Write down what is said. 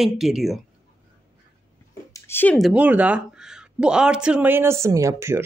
Denk geliyor. Şimdi burada bu artırmayı nasıl mı yapıyorum?